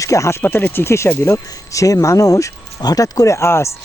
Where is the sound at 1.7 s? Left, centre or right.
Left.